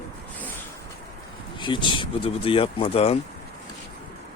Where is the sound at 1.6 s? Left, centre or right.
Centre.